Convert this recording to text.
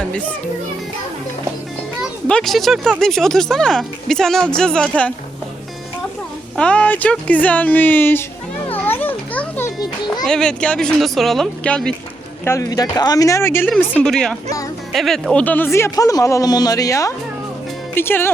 Biz. Bak şu çok tatlıymış. Otursana. Bir tane alacağız zaten. Aa, çok güzelmiş. Evet, gel bir şunu da soralım. Gel bir. Gel bir dakika. Aminerva, gelir misin buraya? Evet, odanızı yapalım, alalım onları ya. Bir kere.